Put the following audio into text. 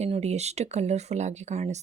ನೋಡಿ ಎಷ್ಟು ಕಲರ್ಫುಲ್ ಆಗಿ ಕಾಣಿಸ್ತಾ.